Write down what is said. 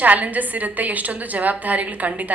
Challenges ಇರುತ್ತೆ, ಎಷ್ಟೊಂದು ಜವಾಬ್ದಾರಿಗಳು ಖಂಡಿತ.